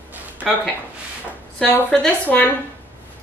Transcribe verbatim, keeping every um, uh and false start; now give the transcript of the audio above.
Okay, so for this one,